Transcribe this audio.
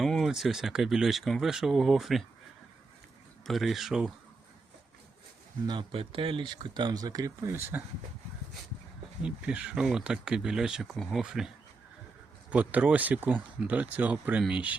Вулицю, ось я кабельочком вийшов у гофрі, перейшов на петелечку, там закріпився і пішов отак кабельочок у гофрі по тросику до цього приміщення.